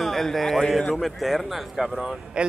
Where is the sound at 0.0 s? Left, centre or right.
Centre.